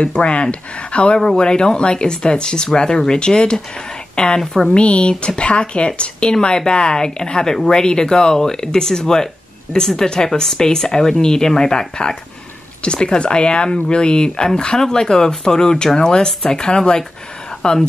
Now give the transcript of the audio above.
Brand. However, what I don't like is that it's just rather rigid. And for me to pack it in my bag and have it ready to go, this is the type of space I would need in my backpack. Just because I'm kind of like a photojournalist. I kind of like